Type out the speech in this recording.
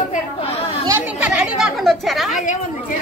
ఏంది ఇంకా రెడీ కాకుండా వచ్చారా?